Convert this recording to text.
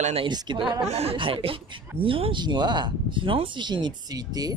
からないですけど。はい。日本人はフランス人について。